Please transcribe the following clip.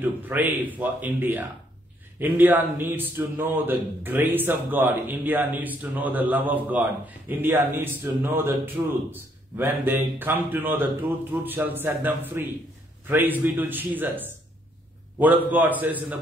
To pray for India. India needs to know the grace of God. India needs to know the love of God. India needs to know the truth. When they come to know the truth, truth shall set them free. Praise be to Jesus. Word of God says in the